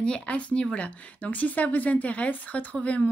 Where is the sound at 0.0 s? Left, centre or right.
Left.